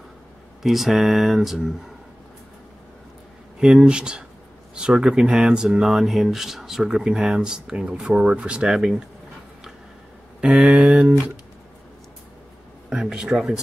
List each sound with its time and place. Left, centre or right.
0.6 s speech: centre
3.5 s speech: centre
10.4 s speech: centre
12.9 s speech: centre